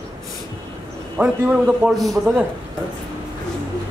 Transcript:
अनि तिमीले उता पल्टिनुपर्छ क्या।